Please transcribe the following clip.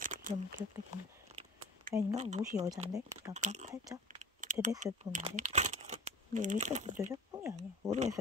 너무 귀엽게 생겼어. 아닌가? 옷이 여잔데? 약간 살짝 드레스 폼인데? 근데 여기가 여자풍이 아니야. 모르겠어.